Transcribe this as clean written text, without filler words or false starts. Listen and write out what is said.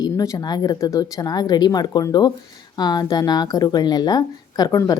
ಇನ್ನೂ ಚೆನ್ನಾಗಿರುತ್ತದು. ಚೆನ್ನಾಗಿ ರೆಡಿ ಮಾಡಿಕೊಂಡು ದನ ಕರುಗಳನ್ನೆಲ್ಲ ಕರ್ಕೊಂಡು ಬರ್ತಾರೆ.